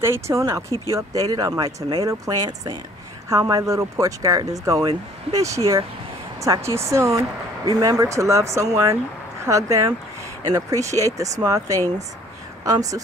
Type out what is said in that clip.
Stay tuned. I'll keep you updated on my tomato plants and how my little porch garden is going this year. Talk to you soon. Remember to love someone, hug them, and appreciate the small things.